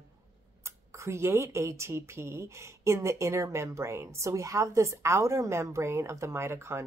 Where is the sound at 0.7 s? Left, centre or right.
Right.